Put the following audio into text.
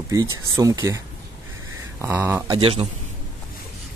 Купить сумки, одежду.